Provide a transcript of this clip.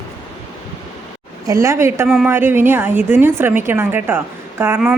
എല്ലാ വീട്ടമ്മമാരും ഇനി ഇതിനും ശ്രമിക്കണം കേട്ടോ. കാരണം.